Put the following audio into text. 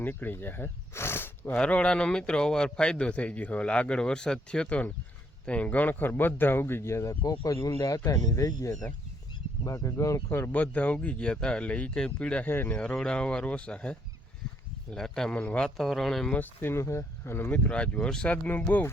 નીકળી જાય. હરોળાનો મિત્રો અવાર ફાયદો થઈ ગયો. એટલે આગળ વરસાદ થયો હતો ને ત્યાં ગણખર બધા ઉગી ગયા હતા. કોક જ ઊંડા હતા ને રહી ગયા હતા, બાકી ગણખર બધા ઉગી ગયા હતા. એટલે એ કંઈ પીડા છે ને, હરોળા અવાર ઓછા છે. એટલે અટામણ વાતાવરણ એ મસ્તીનું છે. અને મિત્રો, આજ વરસાદનું બહુ.